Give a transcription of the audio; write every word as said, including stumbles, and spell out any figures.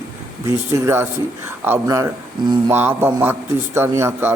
বৃশ্চিক রাশি, আপনার মা বা মাতৃস্থানীয়।